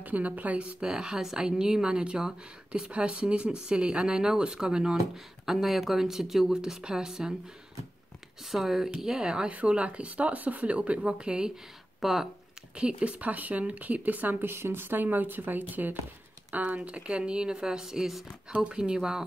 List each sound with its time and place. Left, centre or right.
0.0 s speech: right
0.7 s speech: centre
2.9 s speech: right
8.5 s speech: centre
9.5 s speech: right
12.0 s speech: centre
12.7 s speech: right
14.4 s speech: right; by 18.2 s centre
18.5 s speech: centre